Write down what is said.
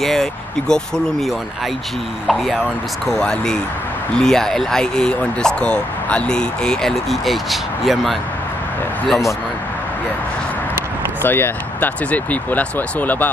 Yeah, you go follow me on IG, Lia underscore Ale, Lia L-I-A underscore Ale A-L-E-H. Yeah, man. Yeah, come on. Man. Yeah. So yeah, that is it, people. That's what it's all about.